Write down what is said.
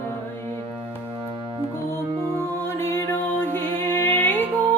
গোপনে রহে।